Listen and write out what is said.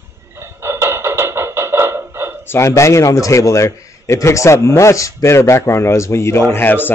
So I'm banging on the table there. It picks up much better background noise when you don't have